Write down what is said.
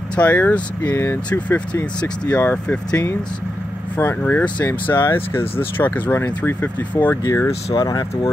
Tires in 215 60R 15s, front and rear, same size, because this truck is running 354 gears, so I don't have to worry.